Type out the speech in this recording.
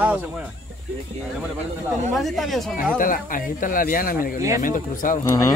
Ahí está la Diana, mira, el ligamento cruzado.